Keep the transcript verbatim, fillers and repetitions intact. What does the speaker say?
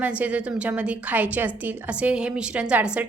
माणसे जर तुमच्यामध्ये खायचे असतील असे हे मिश्रण जाडसर.